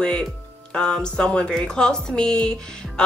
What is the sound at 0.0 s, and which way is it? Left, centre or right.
A woman's voice, centre.